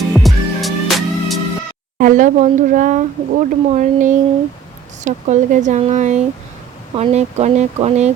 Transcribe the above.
Hello বন্ধুরা, good morning. সকলকে জানাই অনেক অনেক অনেক।